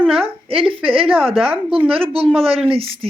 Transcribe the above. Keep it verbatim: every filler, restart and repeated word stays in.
Elif ve Ela'dan bunları bulmalarını isteyeceğim.